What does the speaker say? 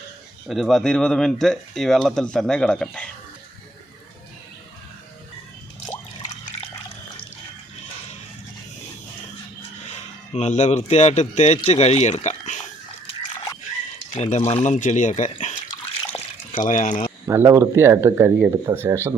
ഒരു 10-20 മിനിറ്റ് ഈ വെള്ളത്തിൽ തന്നെ കിടക്കട്ടെ. നല്ല വൃത്തിയായിട്ട് തേച്ച് കഴുകിയെടുക്കാം. ഇതിന്റെ മണ്ണും ചെളിയൊക്കെ കളയാൻ. നല്ല വൃത്തിയായിട്ട് കഴുകിയെടുത്ത ശേഷം.